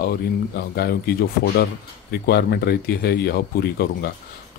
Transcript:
और इन गायों की जो फोडर रिक्वायरमेंट रहती है यह पूरी करूँगा।